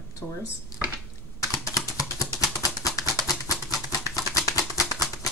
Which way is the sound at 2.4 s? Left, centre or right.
Left.